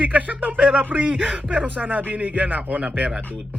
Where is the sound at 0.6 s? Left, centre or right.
Right.